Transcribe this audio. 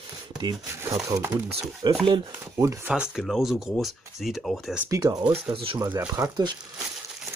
Den Karton unten zu öffnen und fast genauso groß sieht auch der Speaker aus. Das ist schon mal sehr praktisch.